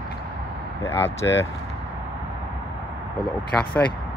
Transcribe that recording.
It had a little cafe.